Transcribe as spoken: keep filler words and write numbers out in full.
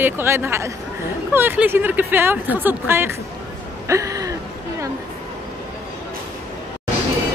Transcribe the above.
كون غير كون غير خليتيني نركب فيها واحد خمسة دقائق.